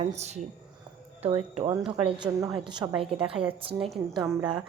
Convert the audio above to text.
আনছি। তো একটু অন্ধকারের জন্য হয়তো সবাইকে দেখা যাচ্ছে না, কিন্তু আমরা।